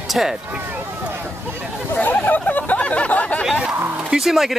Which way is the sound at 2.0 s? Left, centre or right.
Left.